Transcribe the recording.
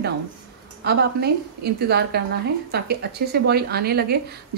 Down. अब आपने इंतज़ार करना है ताकि अच्छे से बॉईल आने लगे।